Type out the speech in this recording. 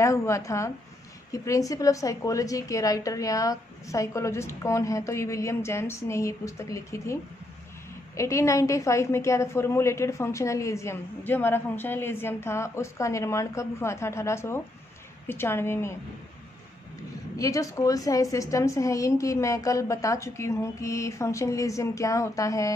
हुआ था कि principle of psychology के राइटर या साइकोलॉजिस्ट कौन है, तो ये विलियम जेम्स ने ये पुस्तक लिखी थी। 1895 में क्या था, फॉर्मुलेटेड फंक्शनलिज्म, जो हमारा फंक्शनलिज्म था उसका निर्माण कब हुआ था, 1895 में। ये जो स्कूल्स हैं, सिस्टम्स हैं, इनकी मैं कल बता चुकी हूँ कि फंक्शनलिज्म क्या होता है।